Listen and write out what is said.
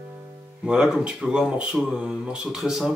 Voilà, comme tu peux voir, morceau très simple.